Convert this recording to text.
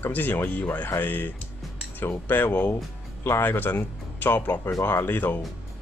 咁之前我以為係條 barrel 拉嗰陣 drop 落去嗰下呢度。